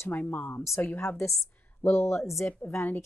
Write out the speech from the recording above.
to my mom. So you have this little zip vanity